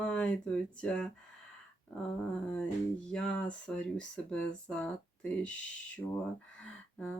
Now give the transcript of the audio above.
Знайдуть. Я сварю себе за те, що